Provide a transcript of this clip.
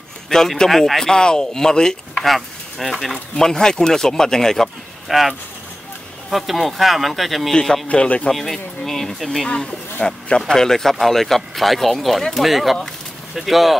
จมูกข้าวมะลิ ครับเป็น มันให้คุณสมบัติยังไงครับ พวกจมูกข้าวมันก็จะมี พี่ครับเชิญเลยครับ มีวิตามิน ครับเชิญเลยครับเอาเลยครับขายของก่อนนี่ครับ ก็